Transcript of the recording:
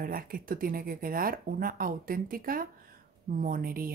Verdad es que esto tiene que quedar una auténtica monería.